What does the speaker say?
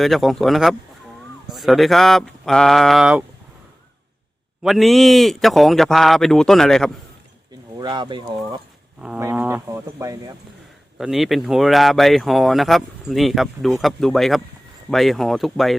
เจ้าของสวนนะครับ สวัสดีครับ วันนี้เจ้าของจะพาไปดูต้นอะไรครับ เป็นโหราใบห่อครับ ใบมันจะห่อทุกใบเลยครับ ตอนนี้เป็นโหราใบห่อนะครับ นี่ครับดูครับดูใบครับ ใบห่อทุกใบ